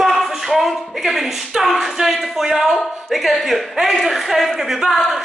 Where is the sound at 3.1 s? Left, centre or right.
Centre.